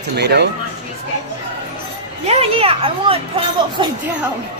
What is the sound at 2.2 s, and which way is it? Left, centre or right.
A child's voice, right.